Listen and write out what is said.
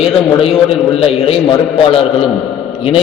வேதமுடையோரில் உள்ள இறை மறுப்பாளர்களும் இணை